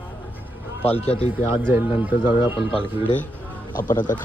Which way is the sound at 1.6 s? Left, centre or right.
Centre.